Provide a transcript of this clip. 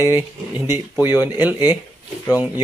Hindi po yun LE. Yung